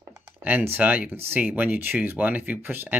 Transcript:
Enter, you can see when you choose one. If you push